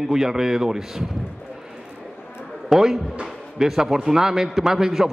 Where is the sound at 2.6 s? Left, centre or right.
Centre.